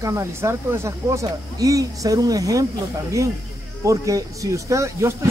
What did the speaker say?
Canalizar todas esas cosas y ser un ejemplo también, porque si usted, yo estoy